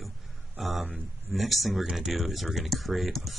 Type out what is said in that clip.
Next thing we're going to do is we're going to create a